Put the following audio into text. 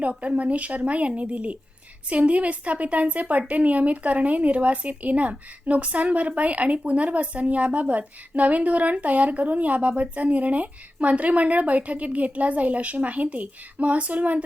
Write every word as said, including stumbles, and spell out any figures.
Doctor Manish Sharma यांनी दिली. सिंधी विस्थापितांचे पट्टे नियमित करणे, निर्वासित इनाम, नुकसान भरपाई आणि पुनर्वसन याबाबत नवीन धोरण तयार करून याबाबतचा निर्णय मंत्रिमंडळ बैठकीत घेतला जाईल, अशी माहिती महसूल मंत्री.